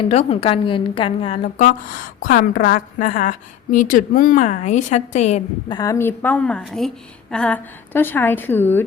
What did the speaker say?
เรื่องของการเงินการงานแล้วก็ความรักนะคะ มีจุดมุ่งหมายชัดเจนนะคะ มีเป้าหมายนะคะ เจ้าชายถือ